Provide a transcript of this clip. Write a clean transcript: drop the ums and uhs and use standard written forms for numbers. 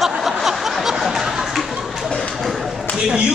If you